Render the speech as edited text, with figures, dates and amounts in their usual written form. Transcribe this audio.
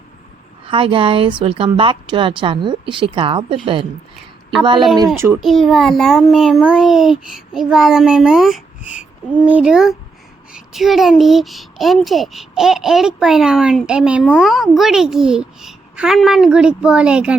Hi guys, welcome back to our channel Ishika Bibin. ఇవాళ మీరు ఇవాళ మేము మీరు చూడండి ఏడికి పోయినామంటే మేము గుడికి, హనుమాన్ గుడికి పోలేక.